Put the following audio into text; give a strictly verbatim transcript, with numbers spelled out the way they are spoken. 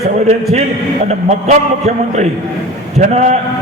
સંવેદનશીલ અને મક્કમ મુખ્યમંત્રી, જેના.